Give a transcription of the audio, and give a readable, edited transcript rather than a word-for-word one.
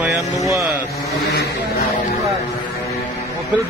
Lumayan luas. Mobil.